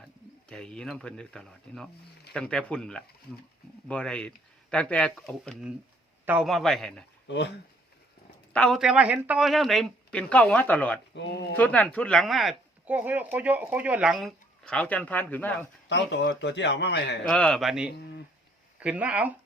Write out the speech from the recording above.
ใจนำเพิ่นอยู่ตลอดนี่เนาะตั้งแต่พุ่นล่ะ บ่ได้ตั้งแต่เอาอันเต่ามาไว้ให้น่ะ โอ้ เต่าแต่ว่าเห็นเต่ายามใดเป็นเก้ามาตลอด โอ้ ชุดนั้นชุดหลังมาก็โยหลังขาวจันทร์พานขึ้นมา เต้าตัวที่เอามาใหม่ให้ เออบัดนี้ ขึ้นมาเอา